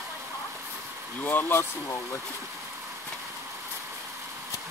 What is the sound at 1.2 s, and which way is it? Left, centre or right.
Speech, left.